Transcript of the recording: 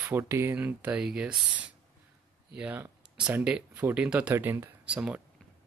14th, I guess. Yeah, Sunday, 14th or 13th, somewhat.